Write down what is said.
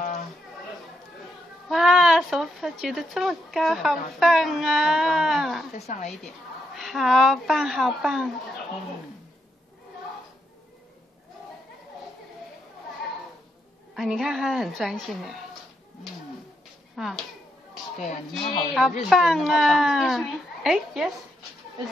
哇，手举得这么高，好棒啊！再上来一点。好棒，好棒。嗯。啊，你看他很专心哎。嗯。啊。对啊，你好，好棒啊！哎，yes。